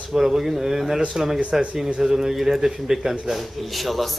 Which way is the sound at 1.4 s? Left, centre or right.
Right.